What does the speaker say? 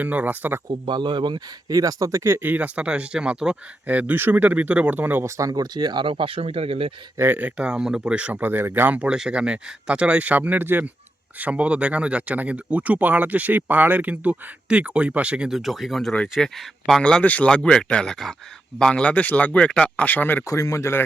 জন্য রাস্তাটা খুব ভালো এবং এই রাস্তা থেকে এই রাস্তাটা এসেছে মাত্র 200 মিটার ভিতরে বর্তমানে অবস্থান করছি। আরও 500 মিটার গেলে একটা মণিপুরের সম্প্রদায়ের গ্রাম পড়ে সেখানে। তাছাড়া এই সামনের যে সম্ভবত দেখানো যাচ্ছে না, কিন্তু উঁচু পাহাড় আছে, সেই পাহাড়ের কিন্তু ঠিক ওই পাশে কিন্তু জকিগঞ্জ রয়েছে। বাংলাদেশ লাগু একটা এলাকা, বাংলাদেশ লাগু একটা আসামের করিমগঞ্জ জেলার।